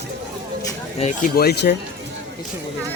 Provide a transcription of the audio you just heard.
কি বলছে?